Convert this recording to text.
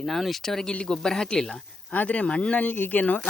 ನಾನು ಇಷ್ಟವರೆಗೆ ಇಲ್ಲಿ ಗೊಬ್ಬರ ಹಾಕಲಿಲ್ಲ, ಆದರೆ ಮಣ್ಣಲ್ಲಿ ಹೀಗೆ.